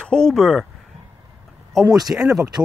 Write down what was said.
October, almost the end of October.